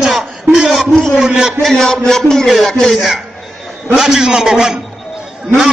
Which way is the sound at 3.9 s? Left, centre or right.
Centre.